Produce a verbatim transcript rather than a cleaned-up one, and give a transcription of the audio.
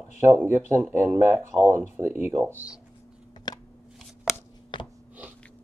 Shelton Gibson and Mack Hollins for the Eagles.